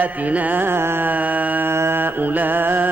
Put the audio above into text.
بآياتنا.